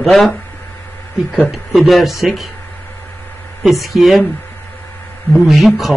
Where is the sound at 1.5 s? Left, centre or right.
Centre.